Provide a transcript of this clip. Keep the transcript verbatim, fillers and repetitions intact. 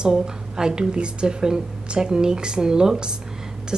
So I do these different techniques and looks to